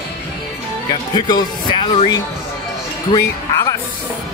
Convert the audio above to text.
Got pickles, celery, green olives.